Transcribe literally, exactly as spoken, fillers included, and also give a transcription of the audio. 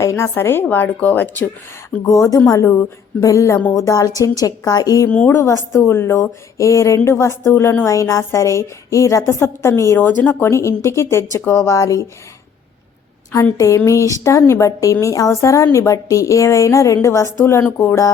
అయినా సరే వాడుకోవచ్చు. గోధుమలు, బెల్లము, దాల్చిన చెక్క ఈ మూడు వస్తువుల్లో ఏ రెండు వస్తువులను అయినా సరే ఈ రథసప్తమి రోజున కొని ఇంటికి తెచ్చుకోవాలి. అంటే మీ ఇష్టాన్ని బట్టి, మీ అవసరాన్ని బట్టి ఏవైనా రెండు వస్తువులను కూడా.